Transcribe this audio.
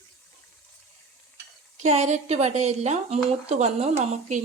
Carrot വടയെല്ലാം മൂത്ത് വന്ന്. നമുക്ക്.